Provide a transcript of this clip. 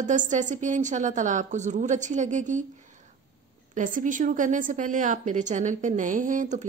ज़बरदस्त रेसिपी है, इंशाअल्लाह ताला आपको ज़रूर अच्छी लगेगी। रेसिपी शुरू करने से पहले आप मेरे चैनल पे नए हैं तो।